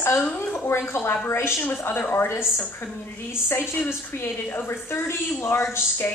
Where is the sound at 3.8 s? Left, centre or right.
Left.